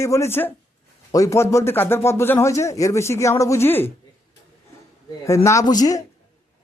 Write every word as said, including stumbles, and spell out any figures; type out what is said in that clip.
বলেছে। ওই পথ বলতে কাদের পথ বোঝানো হয়েছে? এর বেশি কি আমরা বুঝি? না বুঝি।